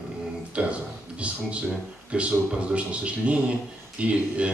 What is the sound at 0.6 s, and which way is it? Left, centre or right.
A man's voice, centre.